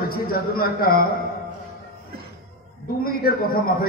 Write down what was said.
যার জন্য একটা 2 মিনিটের কথা মাথায়।